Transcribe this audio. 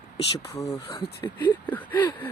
Щоб.